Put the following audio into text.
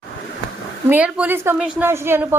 Mayor police commissioner Shri Anupam.